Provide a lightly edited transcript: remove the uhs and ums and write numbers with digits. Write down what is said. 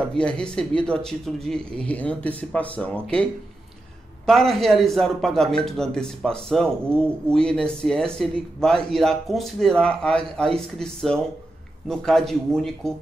Havia recebido a título de antecipação, ok? Para realizar o pagamento da antecipação, o INSS ele irá considerar a inscrição no CadÚnico.